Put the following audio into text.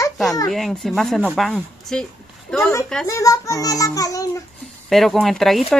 También, si más se nos van. Sí, todo casi. Me voy a poner la calena. Pero con el traguito.